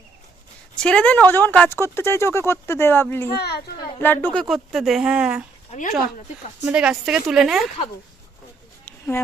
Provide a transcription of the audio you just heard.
ছেড়ে দে না, ও যখন কাজ করতে চাইছে ওকে করতে দে বাবলি, লাড্ডুকে করতে দে। হ্যাঁ, চল আমাদের গাছ থেকে তুলে নে। খাবো। হ্যাঁ।